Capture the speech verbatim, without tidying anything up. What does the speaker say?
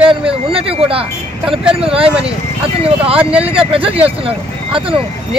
పేరు మీద ఉన్నట్టు కూడా తన పేరు మీద రాయమని అతన్ని ఒక ఆరు నెలలుగా ప్రెషర్ చేస్తున్నారు. అతను.